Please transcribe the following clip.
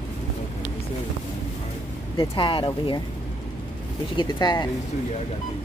Okay, that's everything, right? The Tide over here. Did you get the Tide? These two, yeah, I got these.